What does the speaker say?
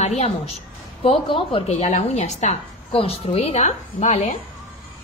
Haríamos poco porque ya la uña está construida, ¿vale?